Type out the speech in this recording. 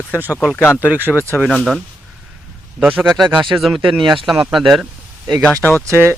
দেখছেন সকলকে আন্তরিক শুভেচ্ছা অভিনন্দন। দর্শক, একটা ঘাসের জমিতে নিয়ে আসলাম আপনাদের। এই ঘাসটা হচ্ছে